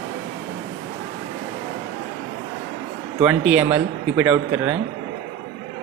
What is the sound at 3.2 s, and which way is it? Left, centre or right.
Speech, centre.